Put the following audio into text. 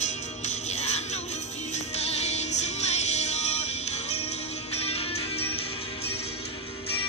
Yeah, I know a few things a man ought to know.